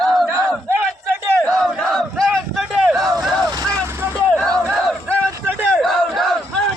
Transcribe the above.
Revanth Reddy, Revanth Reddy, Revanth Reddy, Revanth Reddy.